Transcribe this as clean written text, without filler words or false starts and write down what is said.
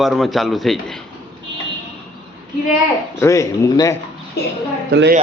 વારમાં ચાલુ થઈ જાય. હવે મૂકને ચલે.